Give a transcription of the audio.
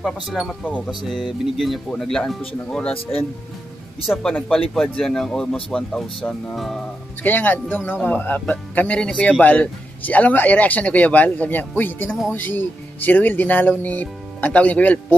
Papasalamat po ako kasi binigyan niya po, naglaan po siya ng oras and isa pa, nagpalipad dyan ng almost 1,000 na Kaya nga, dong, no, ano, kami rin ni Kuya Bal, alam mo, yung reaction ni Kuya Bal, sabi niya, "Uy, tinan mo, oh, si Ruel, dinalaw ni," ang tawag ni Kuya Bal,